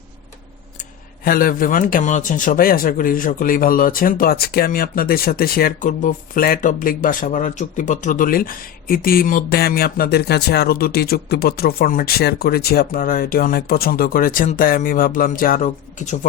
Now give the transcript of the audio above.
Hello everyone, কেমন আছেন সবাই? আশা করি সকলেই ভালো আছেন। তো আজকে আমি আপনাদের সাথে শেয়ার করব ফ্ল্যাট অবলিক বাসা ভাড়ার চুক্তিপত্র দলিল। ইতিমধ্যে আমি আপনাদের কাছে আরও দুটি চুক্তিপত্র ফরম্যাট শেয়ার করেছি, আপনারা এটি অনেক পছন্দ করেছেন, তাই আমি ভাবলাম যে আরও কিছু।